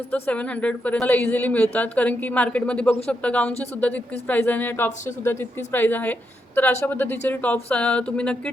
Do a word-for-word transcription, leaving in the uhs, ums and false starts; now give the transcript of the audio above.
तर सेवन हंड्रेडपर्यंत मला इझिली मिळतात, कारण की मार्केटमध्ये बघू शकता, गाऊनची सुद्धा तितकीच प्राईज आहे आणि टॉप्सची सुद्धा तितकीच प्राईज आहे. तर अशा पद्धतीचे टॉप्स तुम्ही नक्की.